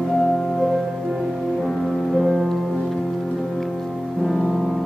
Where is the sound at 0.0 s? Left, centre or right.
Centre.